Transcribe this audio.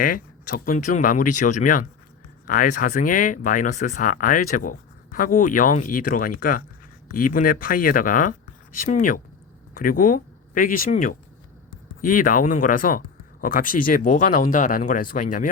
적분 쭉 마무리 지어주면 r 4승에 마이너스 4r 제곱 하고 0, 2 들어가니까 2분의 파이에다가 16 그리고 빼기 16 이 나오는 거라서 값이 이제 뭐가 나온다라는 걸 알 수가 있냐면.